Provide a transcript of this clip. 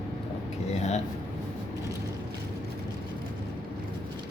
โอเคฮะ